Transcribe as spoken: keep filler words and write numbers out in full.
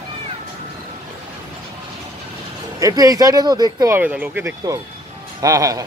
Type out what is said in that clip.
একটু এই সাইডে তো দেখতে পাবে, তাহলে ওকে দেখতে পাবো। হ্যাঁ হ্যাঁ হ্যাঁ।